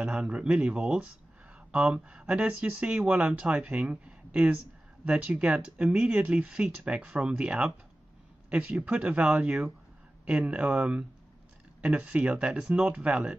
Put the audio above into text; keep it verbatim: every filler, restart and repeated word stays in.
hundred millivolts. Um, and as you see while I'm typing is that you get immediately feedback from the app if you put a value in, um, in a field that is not valid.